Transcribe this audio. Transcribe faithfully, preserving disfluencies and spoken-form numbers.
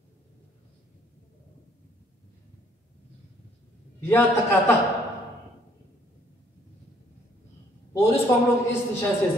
या तकाता, और इसको हम लोग इस निशान से।